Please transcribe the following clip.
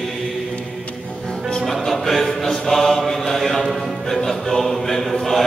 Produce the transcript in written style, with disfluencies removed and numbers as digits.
נשמת אפך נשבה מן הים, ותחדור מלוכה.